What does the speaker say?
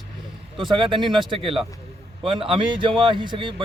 तो सगळा त्यांनी नष्ट केला. पण आम्ही जेव्हा ही सगळी